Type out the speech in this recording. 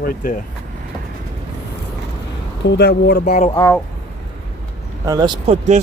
Right there. Pull that water bottle out. And let's put this.